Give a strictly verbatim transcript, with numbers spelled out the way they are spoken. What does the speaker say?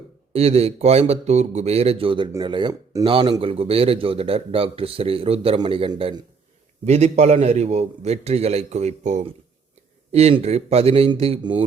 இது கோயம்புத்தூர் குபேர ஜோதிட நிலையம். நான் உங்கள் குபேர ஜோதிடர் டாக்டர் ஸ்ரீ ருத்ரமணிகண்டன். விதிப்பலன் அறிவோம், வெற்றிகளை குவிப்போம். இன்று பதினைந்து மூன்று.